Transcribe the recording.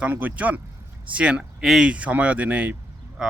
gocchon, siyen ei somoyot enei